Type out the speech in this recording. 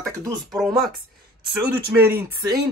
نعطيك 12 Pro Max 89 90.